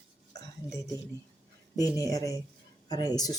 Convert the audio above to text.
Hindi, dini. Dini, are.